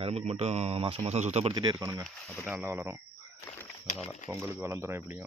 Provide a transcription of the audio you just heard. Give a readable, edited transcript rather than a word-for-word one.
கரும்புக்கு மட்டும் மாதம் மாதம் சுத்தப்படுத்திகிட்டே இருக்கணுங்க, அப்போ தான் நல்லா வளரும். பரவாயில்ல, பொங்கலுக்கு வளர்ந்துடும் எப்படியும்.